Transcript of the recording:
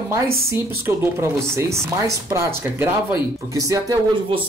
Mais simples que eu dou para vocês, mais prática, grava aí, porque se até hoje você